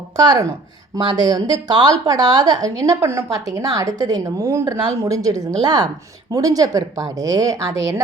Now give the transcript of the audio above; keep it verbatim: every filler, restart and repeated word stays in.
உட்காரணும். அது வந்து கால்படாத என்ன பண்ணணும் பார்த்தீங்கன்னா, அடுத்தது இந்த மூன்று நாள் முடிஞ்சிடுதுங்களா, முடிஞ்ச பிற்பாடு அதை என்ன.